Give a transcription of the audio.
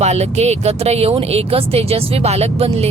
बालके एकत्र येऊन एकच तेजस्वी बालक बनले.